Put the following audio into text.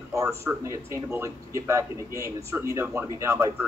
are certainly attainable to get back in the game. And certainly you never want to be down by 30.